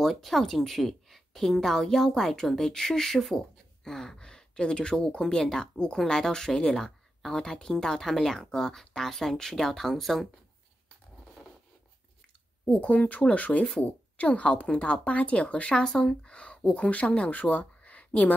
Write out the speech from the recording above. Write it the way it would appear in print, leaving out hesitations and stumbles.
跳进去，听到妖怪准备吃师傅啊，这个就是悟空变的。悟空来到水里了，然后他听到他们两个打算吃掉唐僧。悟空出了水府，正好碰到八戒和沙僧。悟空商量说：“你们。”